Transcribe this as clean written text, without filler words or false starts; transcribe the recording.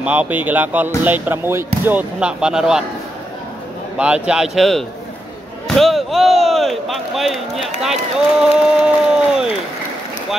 មកពីកីឡាករលេខ6 យោថ្នាក់បានរត បាល់ចាយឈើ ឈើ អូយ បាំង3 ញាក់សាច់ អូយ។